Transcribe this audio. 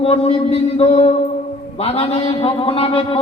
কর্মীবৃন্দ বাগানে রক্ষণাবেক্ষণ।